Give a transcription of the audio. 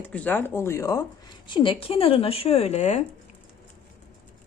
Güzel oluyor. Şimdi kenarına şöyle.